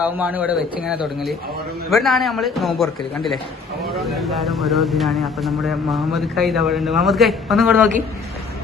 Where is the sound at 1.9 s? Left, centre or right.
Centre.